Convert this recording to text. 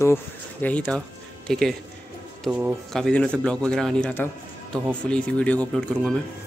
तो यही था, ठीक है। तो काफ़ी दिनों से ब्लॉग वगैरह आ नहीं रहा था, तो होपफुली इसी वीडियो को अपलोड करूँगा मैं।